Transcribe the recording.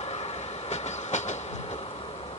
(no speech)